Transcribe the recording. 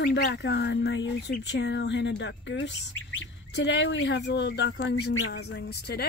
Welcome back on my YouTube channel, Hannah Duckgoose. Today we have the little ducklings and goslings. Today.